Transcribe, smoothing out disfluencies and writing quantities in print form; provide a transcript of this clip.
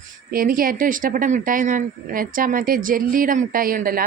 എനിക്ക് ഏറ്റവും ഇഷ്ടപ്പെട്ട മിഠായി എന്ന് വെച്ചാൽ മറ്റേ ജെല്ലിയുടെ മിഠായി ഉണ്ടല്ലോ.